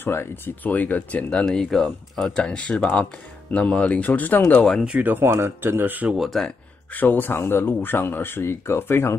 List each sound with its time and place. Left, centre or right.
0.0 s speech: left
0.7 s speech: left
1.4 s speech: centre
4.8 s speech: right
6.0 s speech: centre
6.9 s speech: left